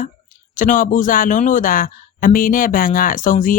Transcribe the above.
ကျွန်တော်ပူဆာလွန်းလို့သာအမေနဲ့ဘဏ်ကစုံစည်း။